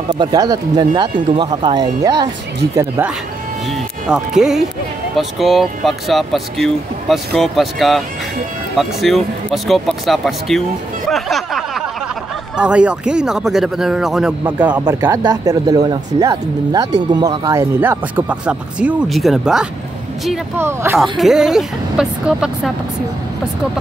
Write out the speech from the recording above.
Kabarkada, tignan natin kung makakaya niya. G ka na ba? G. Okay. Pasko, Paksa, Paskiw, Pasko, Paska, Paksiw, Pasko, Paksa, Paskiw. Okay. Nakapaghanap na naman ako ng magkakabarkada, pero dalawa lang sila. Tignan natin kung makakaya nila. Pasko, Paksa, Paksiw. G ka na ba? G na po. Okay. Pasko, Paksa, Paksiw. Pasko,